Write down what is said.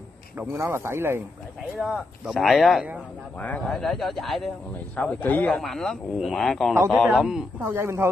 Đụng cái nó là sảy liền. Sảy đó. Sảy á. Má để cho nó chạy đi. Con này 60 kg á. Mạnh lắm. Ồ má con này to lắm. Thâu dây bình thường.